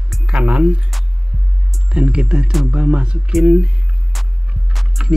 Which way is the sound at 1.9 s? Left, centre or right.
Centre.